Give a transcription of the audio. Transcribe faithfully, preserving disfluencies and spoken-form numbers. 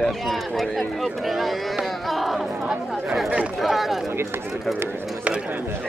Asked me for a uh, um, a good shot of them for the cover, and it's like.